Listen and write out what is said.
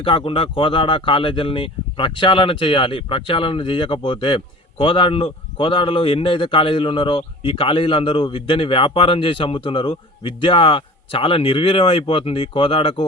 కాకుండా కోదాడ కాలేజీలని ప్రక్షాళన చేయాలి. ప్రక్షాళన చేయకపోతే కోదాడలో ఎన్నైతే కాలేజీలు ఉన్నారో ఈ కాలేజీలు అందరూ విద్యని వ్యాపారం చేసి అమ్ముతున్నారు. విద్య చాలా నిర్వీర్యం అయిపోతుంది. కోదాడకు.